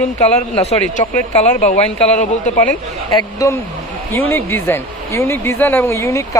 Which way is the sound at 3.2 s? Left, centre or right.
Centre.